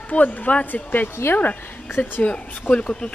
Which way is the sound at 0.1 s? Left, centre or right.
Left.